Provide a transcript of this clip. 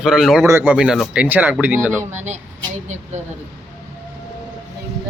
ಅಲ್ಲಿ ನೋಡ್ಬಿಡ್ಬೇಕು ಮಮ್ಮಿ, ನಾನು ಟೆನ್ಷನ್ ಆಗ್ಬಿಟ್ಟಿದ್ದೀನಿ ನಾನು. ಮನೆ 5ನೇ ಫ್ಲೋರಲ್ಲಿ.